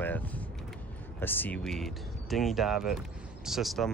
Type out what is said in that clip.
With a seaweed dinghy davit system.